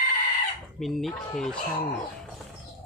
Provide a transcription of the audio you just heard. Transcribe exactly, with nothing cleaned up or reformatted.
มินิเคชั่น